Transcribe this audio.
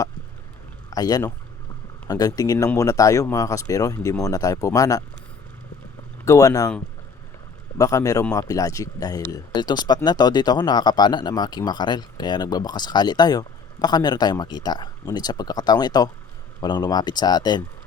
Ayan oh. Hanggang tingin lang muna tayo mga kaspero, hindi muna tayo pumana. Gawa ng baka merong mga pelagic dahil itong spot na to, dito ako nakakapana ng mga king mackerel. Kaya nagbabaka sakali tayo, baka meron tayong makita. Ngunit sa pagkakataong ito, walang lumapit sa atin.